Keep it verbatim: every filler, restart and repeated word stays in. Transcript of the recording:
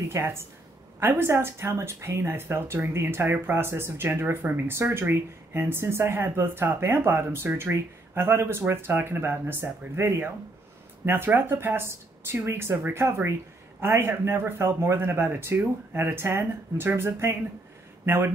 Cats, I was asked how much pain I felt during the entire process of gender-affirming surgery, and since I had both top and bottom surgery, I thought it was worth talking about in a separate video. Now, throughout the past two weeks of recovery, I have never felt more than about a two out of ten in terms of pain. Now,